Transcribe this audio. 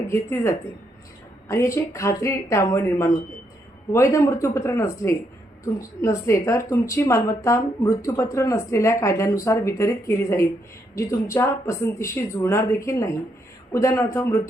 घेतली जाते आणि याची एक खात्री त्यामुळे निर्माण होते. वैध मृत्यूपत्र नसले तर तुमची मालमत्ता मृत्यूपत्र नसलेल्या कायद्यानुसार वितरित केली जाईल, जी तुमच्या पसंतीशी जुळणार देखील नाही. उदाहरणार्थ, मृत्यू.